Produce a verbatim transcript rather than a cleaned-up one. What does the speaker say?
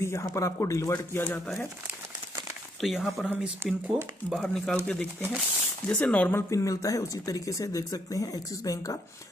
यहाँ पर आपको डिलीवर्ड किया जाता है। तो यहाँ पर हम इस पिन को बाहर निकाल के देखते हैं, जैसे नॉर्मल पिन मिलता है उसी तरीके से देख सकते हैं एक्सिस बैंक का।